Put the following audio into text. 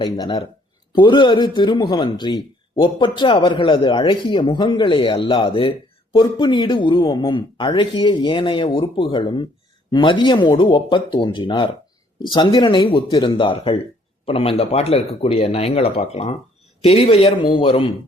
அடைந்தனர். பொறு அரு திருமுகமன்றி ஒப்பற்ற அவர்களது அழகிய முகங்களே அல்லாது பொற்பு நீடு உருவமும் அழகிய ஏனைய உறுப்புகளும் மதியமோடு ஒப்பத் தோன்றினார். சந்திரனை ஒத்திருந்தார்கள். இப்ப நம்ம இந்த பாட்டில் இருக்கக்கூடிய நயங்களை பார்க்கலாம். தெரிவையர் மூவரும்.